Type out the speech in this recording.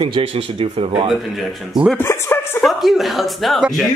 Think Jason should do for the vlog? Lip injections. Lip injections? Fuck you, Alex. No.